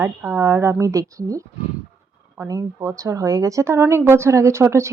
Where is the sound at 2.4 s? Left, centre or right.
Right.